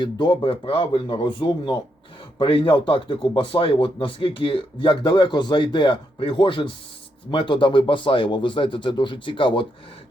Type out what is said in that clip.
Добре, правильно, розумно прийняв тактику Басаєва. От наскільки, як далеко зайде Пригожин з методами Басаєва. Ви знаєте, це дуже цікаво. От.